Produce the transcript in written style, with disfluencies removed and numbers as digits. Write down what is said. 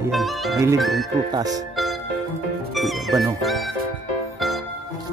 Ayan, may libreng prutas. Kuya Bano.